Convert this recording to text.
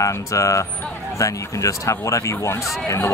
And then you can just have whatever you want in the